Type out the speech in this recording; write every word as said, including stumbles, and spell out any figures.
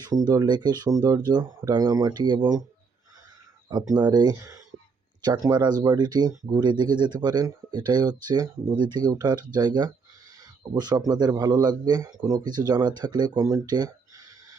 সুন্দর লেকের সৌন্দর্য, রাঙামাটি এবং আপনার এই চাকমা রাজবাড়িটি ঘুরে দেখে যেতে পারেন। এটাই হচ্ছে নদী থেকে ওঠার জায়গা। অবশ্য আপনাদের ভালো লাগবে। কোনো কিছু জানার থাকলে কমেন্টে।